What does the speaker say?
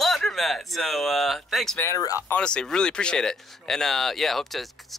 Laundromat. So thanks, man. I honestly really appreciate it. And yeah, I hope to